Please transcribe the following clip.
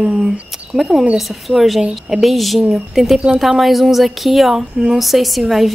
Como é que é o nome dessa flor, gente? É beijinho. Tentei plantar mais uns aqui, ó. Não sei se vai